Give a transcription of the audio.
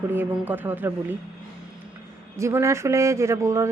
করি এবং কথাবার্তা বলি। জীবনে আসলে যেটা বলা।